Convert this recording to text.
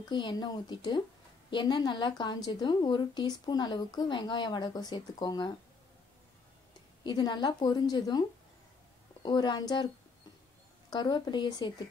எண்ணெய் ஊற்றிட்டு எண்ணெய் நல்லா காஞ்சதும் ஒரு டீஸ்பூன் அளவுக்கு வெங்காயம் வடகம் சேர்த்துக்கோங்க. இது நல்லா பொரிஞ்சதும் ஒரு 5-6 கருவேப்பிலையை சேர்த்துட்டு.